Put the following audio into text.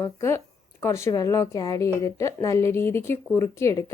നമുക്ക് കുറച്ച് വെള്ളമൊക്കെ ആഡ് ചെയ്തിട്ട് നല്ല രീതിക്ക് കുറുക്കിയെടുക്കാം.